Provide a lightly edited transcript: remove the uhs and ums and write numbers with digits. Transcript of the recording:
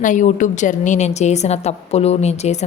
నా YouTube journey, నేను చేసిన తప్పులు, నేను చేసిన.